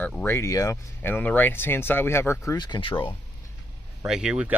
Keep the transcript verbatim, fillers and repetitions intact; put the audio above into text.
Radio, and on the right hand side we have our cruise control. Right here we've got